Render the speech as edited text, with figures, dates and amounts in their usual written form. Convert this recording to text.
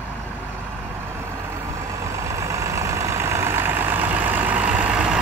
(no speech)